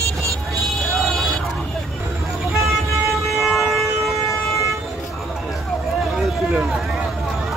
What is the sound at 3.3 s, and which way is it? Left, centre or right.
Siren, centre.